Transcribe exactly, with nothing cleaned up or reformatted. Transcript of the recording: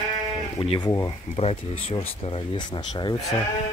У него братья и сестры не сношаются.